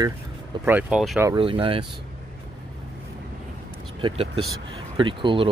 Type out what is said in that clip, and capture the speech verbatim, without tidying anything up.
They'll probably polish out really nice. Just picked up this pretty cool little